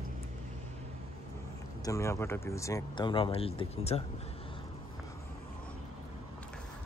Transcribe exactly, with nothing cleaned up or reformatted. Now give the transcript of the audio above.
एकदम यहाँबाट भ्यू चाहिँ एकदम रमाइलो देखिन्छ।